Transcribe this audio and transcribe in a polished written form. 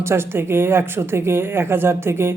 50 থেকে 100 থেকে 1000 থেকে।